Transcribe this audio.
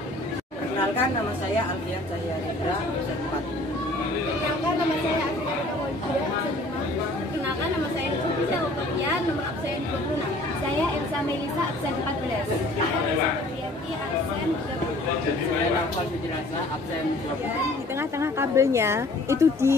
Perkenalkan, nama saya Alfian Cahyarindra, absen 4. Perkenalkan, nama saya Afika Rika Maulida, absen 5. Perkenalkan, nama saya Nusufisa Octavia, nomor absen 26. Saya Elsa Melisa, absen 14. Saya Elsa Febrianti, absen 30. Saya Naufal Fijrasa, absen 20. Di tengah-tengah kabelnya itu di